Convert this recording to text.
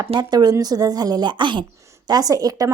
आपल्या तळूनसुद्धा झालेल्या आहेत. तर असं एकटं.